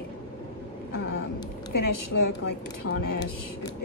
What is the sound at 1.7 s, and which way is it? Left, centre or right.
Speech, left.